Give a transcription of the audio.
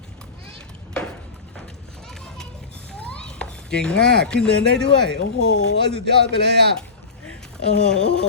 เก่งมากขึ้นเนินได้ด้วย โอ้โห สุดยอดไปเลยอ่ะ โอ้โห